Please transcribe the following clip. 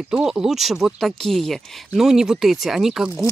То лучше вот такие, но не вот эти, они как губки.